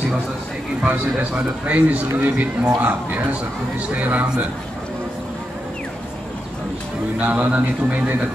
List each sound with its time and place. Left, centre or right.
0.8 s a man's voice: right
7.2 s a man's voice: right